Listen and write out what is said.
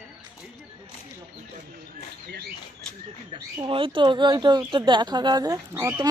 ওই তো ওইটা দেখা আগে আমার তো।